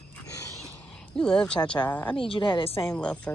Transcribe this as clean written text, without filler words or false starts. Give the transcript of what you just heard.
You love Cha-Cha. I need you to have that same love for